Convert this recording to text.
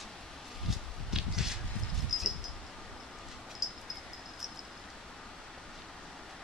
Sit.